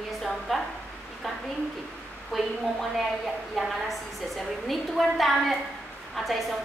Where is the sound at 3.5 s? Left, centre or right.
Centre.